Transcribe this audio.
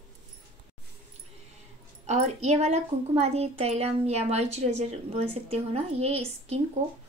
और ये वाला कुमकुमादि तैलम या मॉइस्चराइजर बोल सकते हो ना, ये स्किन को